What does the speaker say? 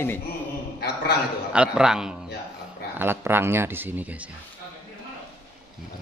Ini. Alat perang itu. Alat perang. Ya, alat perang. Alat perangnya di sini guys ya.